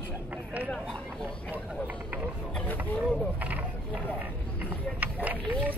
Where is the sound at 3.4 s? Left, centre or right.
Centre.